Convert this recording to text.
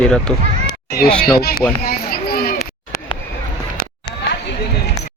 હતું કૃષ્ણ ઉપવન.